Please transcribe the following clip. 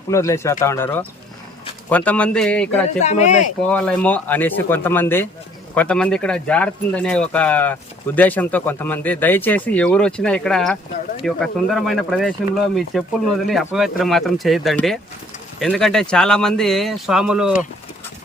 చెప్పులు వదిలేసి వెళ్తా ఉన్నారు. కొంతమంది ఇక్కడ చెప్పులు వదిలేసి పోవాలేమో అనేసి కొంతమంది ఇక్కడ జారుతుందనే ఒక ఉద్దేశంతో కొంతమంది. దయచేసి ఎవరు వచ్చినా ఇక్కడ ఈ యొక్క సుందరమైన ప్రదేశంలో మీ చెప్పులను వదిలి అపవిత్రం మాత్రం చేయొద్దండి. ఎందుకంటే చాలామంది స్వాములు.